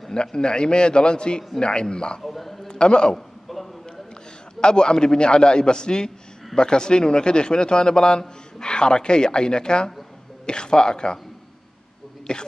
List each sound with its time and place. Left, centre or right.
0.1 s a man's voice: left
2.2 s a man's voice: centre
2.7 s a man's voice: left
3.2 s chuckle: centre
4.6 s a man's voice: left
12.3 s a man's voice: left